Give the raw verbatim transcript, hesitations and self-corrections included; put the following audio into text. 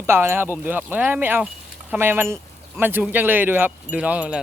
เปล่านะครับผมดูครับไม่ไม่เอาทำไมมันมันสูงจังเลยดูครับ ดูน้องของเรา